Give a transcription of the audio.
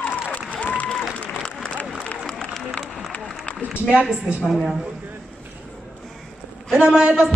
Ich merke es nicht mal mehr. Wenn einmal etwas